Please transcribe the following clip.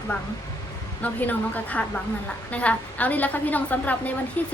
หวัง เนาะพี่น้องเนาะก็คาดหวังนั่นแหละนะคะ เอานี่แหละค่ะพี่น้องสำหรับในวันที่